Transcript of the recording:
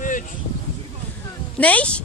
Ne?